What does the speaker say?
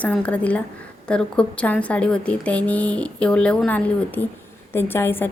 संक्रांतीला. तर खूप छान साडी होती, त्यांनी येवल्याहून आणली होती त्यांच्या आईसाठी.